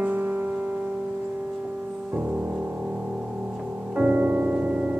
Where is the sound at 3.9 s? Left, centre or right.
Right.